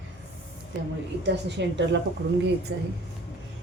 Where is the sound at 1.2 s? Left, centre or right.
Right.